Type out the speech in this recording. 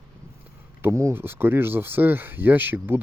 Тому, скоріш за все, ящик буде.